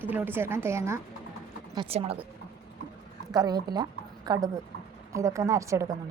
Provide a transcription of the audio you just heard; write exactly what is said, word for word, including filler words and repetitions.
ഇതിലോട്ട് ചേർക്കാൻ തേങ്ങ, പച്ചമുളക്, കറിവേപ്പില, കടുക് ഇതൊക്കെ ഒന്ന് അരച്ചെടുക്കുന്നുണ്ട്.